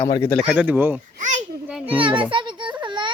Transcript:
আমার কি তাহলে খাইতে দিব? বলো।